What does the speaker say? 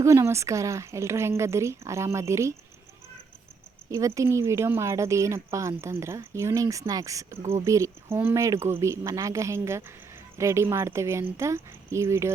ಎಲ್ರಿಗೂ ನಮಸ್ಕಾರ. ಎಲ್ಲರೂ ಹೆಂಗದಿರಿ? ಆರಾಮದಿರಿ? ಇವತ್ತಿನ ಈ ವಿಡಿಯೋ ಮಾಡೋದು ಏನಪ್ಪ ಅಂತಂದ್ರೆ ಈವ್ನಿಂಗ್ ಸ್ನ್ಯಾಕ್ಸ್ ಗೋಬಿ ರೀ, ಹೋಮ್ ಮೇಡ್ ಗೋಬಿ ಮನ್ಯಾಗ ಹೆಂಗೆ ರೆಡಿ ಮಾಡ್ತೇವೆ ಅಂತ ಈ ವಿಡಿಯೋ.